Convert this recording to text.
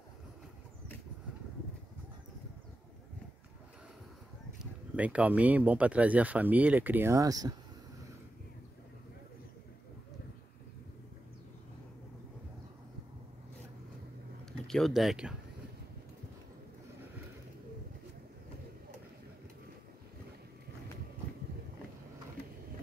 Bem calminho, bom para trazer a família, criança. Aqui é o deck, ó.